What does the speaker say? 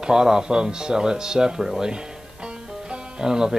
Pot off of and sell it separately. I don't know if